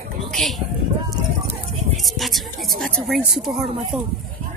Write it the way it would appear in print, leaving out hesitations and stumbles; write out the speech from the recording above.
Okay. It's about to rain super hard on my phone.